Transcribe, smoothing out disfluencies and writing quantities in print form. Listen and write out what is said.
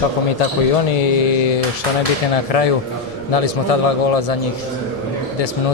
Kako mi, tako i oni. I što najbitnije na kraju, dali smo ta dva gola zadnjih 10 minuta.